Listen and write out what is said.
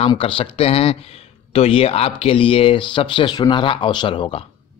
काम कर सकते हैं तो ये आपके लिए सबसे सुनहरा अवसर होगा।